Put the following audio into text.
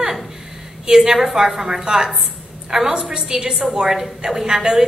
He is never far from our thoughts. Our most prestigious award that we hand out